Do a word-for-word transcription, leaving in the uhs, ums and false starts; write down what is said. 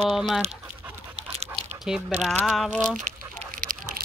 Omar, che bravo.